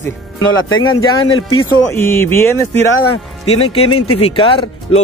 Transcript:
Cuando la tengan ya en el piso y bien estirada, tienen que identificar los